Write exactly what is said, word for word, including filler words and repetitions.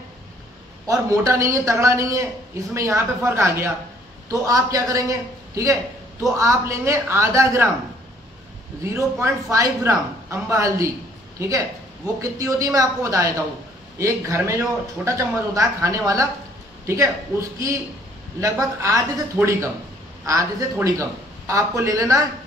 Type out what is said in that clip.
और मोटा नहीं है, तगड़ा नहीं है, इसमें यहाँ पे फर्क आ गया। तो आप क्या करेंगे, ठीक है, तो आप लेंगे आधा ग्राम, zero point five gram Amba हल्दी, ठीक है। वो कितनी होती है मैं आपको बता देता हूँ। एक घर में जो छोटा चम्मच होता है खाने वाला, ठीक है, उसकी लगभग आधे से थोड़ी कम, आधे से थोड़ी कम आपको ले लेना है।